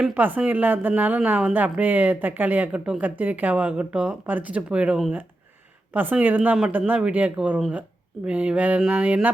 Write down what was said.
பசங்க இல்லாததுனால நான் வந்து அப்படியே தக்காளி ஆகட்டும் கத்திரிக்காவாகட்டும் பறிச்சுட்டு போயிடுவோங்க. பசங்க இருந்தால் மட்டும்தான் வீடியோவுக்கு வருவோங்க. வேறு நான் என்ன.